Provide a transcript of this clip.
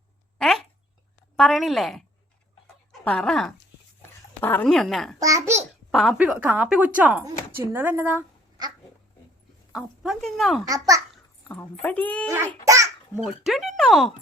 ഏ, പറയണില്ലേ? പറ, പറഞ്ഞ. പാപ്പി കാപ്പി കൊച്ചോ? ചിന്നതെന്നതാ? അപ്പം തിന്നോ? അമ്പടി, മുട്ട തിന്നോ?